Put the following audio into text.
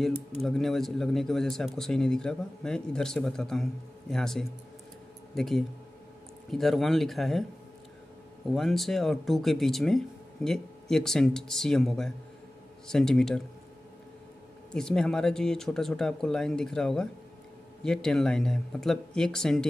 ये लगने की वजह से आपको सही नहीं दिख रहा होगा, मैं इधर से बताता हूँ। यहाँ से देखिए, इधर 1 लिखा है, 1 से और 2 के बीच में ये 1 cm हो गया, सेंटीमीटर। इसमें हमारा जो ये छोटा छोटा आपको लाइन दिख रहा होगा, ये 10 लाइन है, मतलब 1 सेंटीमीटर।